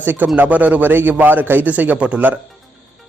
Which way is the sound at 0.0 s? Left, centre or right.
Right.